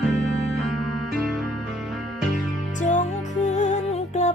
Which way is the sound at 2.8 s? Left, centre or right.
Left.